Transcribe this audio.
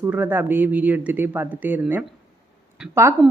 சுடுறதை அப்படியே வீடியோ எடுத்துகிட்டே பார்த்துட்டே இருந்தேன். பார்க்கும்.